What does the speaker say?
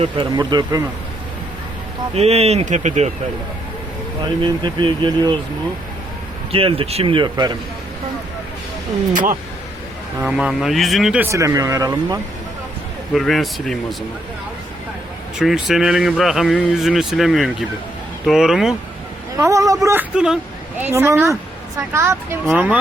Öperim, burada öpemem. En tepede öperim. Ay, en tepeye geliyoruz mu? Geldik, şimdi öperim. Mua. Aman lan, yüzünü de silemiyorsun herhalde lan. Dur ben sileyim o zaman. Çünkü sen elini bırakamıyorsun, yüzünü silemiyorsun gibi. Doğru mu? Aman la, bıraktı lan. Aman lan. Şaka yaptım. Aman.